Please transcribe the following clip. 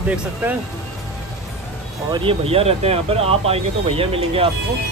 देख सकते हैं। और ये भैया रहते हैं यहाँ पर, आप आएंगे तो भैया मिलेंगे आपको।